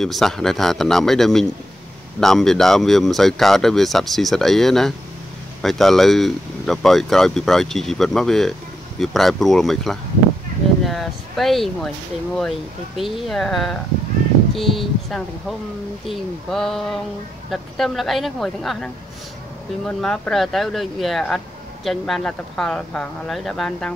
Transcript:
មានប្រសាសន៍ដែលថាដំណាំអីដែលមីងដាំពីដើមវាមិនសូវកើតទៅវាសត្វស៊ីសត្វអីណាហើយតែឥឡូវដល់បើក្រោយពីប្រើជីជីវិតមកវាប្រែប្រួលមិនខ្លះ? មានស្ពៃមួយទី1ទី2ជីសាំងទាំងហុំជីអំបងលឹកខ្ទឹមលឹកអីហ្នឹងមួយទាំងអស់ហ្នឹងពីមុនមកប្រើទៅដូចវាអត់ចេញបានលទ្ធផលផងឥឡូវដល់បានតាំង។